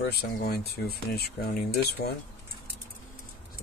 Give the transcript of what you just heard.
First I'm going to finish grounding this one.